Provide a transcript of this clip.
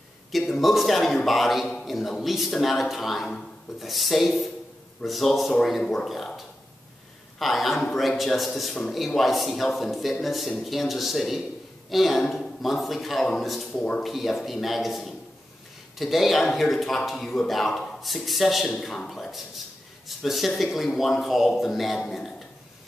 Get the most out of your body in the least amount of time with a safe, results-oriented workout. Hi, I'm Greg Justice from AYC Health and Fitness in Kansas City and monthly columnist for PFP Magazine. Today I'm here to talk to you about succession complexes, specifically one called the Mad Minute.